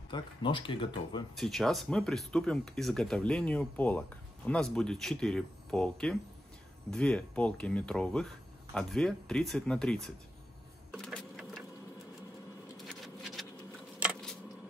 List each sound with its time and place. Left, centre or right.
0.1 s speech: left
1.3 s speech: centre
10.9 s vehicle: centre
12.7 s a sound: centre